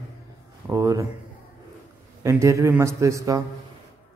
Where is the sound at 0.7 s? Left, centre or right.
Centre.